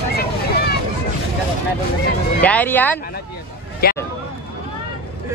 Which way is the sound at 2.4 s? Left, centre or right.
Centre.